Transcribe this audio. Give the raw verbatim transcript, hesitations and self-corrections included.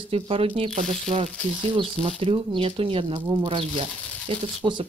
Пару дней подошла к кизилу, смотрю, нету ни одного муравья. Этот способ